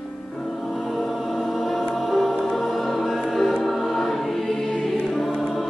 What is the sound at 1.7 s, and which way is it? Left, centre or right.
Choir, centre.